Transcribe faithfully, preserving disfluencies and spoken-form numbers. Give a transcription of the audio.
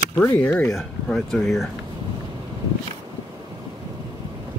It's a pretty area right through here.